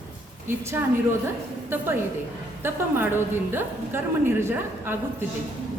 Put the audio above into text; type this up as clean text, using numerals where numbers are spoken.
ಇಚ್ಛಾ ನಿರೋಧ ತಪ ಇದೆ. ತಪ ಮಾಡೋದ್ರಿಂದ ಕರ್ಮ ನಿರ್ಜರ ಆಗುತ್ತಿದೆ.